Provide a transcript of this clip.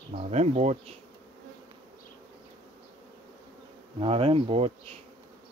N-avem boci. N-avem boci.